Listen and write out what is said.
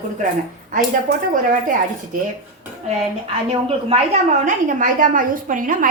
கொடுக்குறாங்க. இதை போட்டு ஒரு வாட்டி அடிச்சுட்டு, உங்களுக்கு மைதா மாவுனா நீங்கள் மைதா மாவு யூஸ் பண்ணிங்கன்னா.